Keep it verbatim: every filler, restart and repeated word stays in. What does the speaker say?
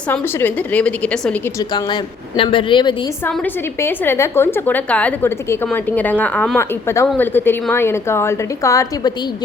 சாமுண்டீஸ்வரி வந்து ரேவதி கிட்ட சொல்லிக்கிட்டு இருக்காங்க. நம்ம ரேவதி சாமுண்டீஸ்வரி பேசுகிறத கொஞ்சம் கூட காது கொடுத்து கேட்க மாட்டேங்கிறாங்க. ஆமாம், இப்போ தான் உங்களுக்கு தெரியுமா, எனக்கு ஆல்ரெடி கார்த்தி பற்றி.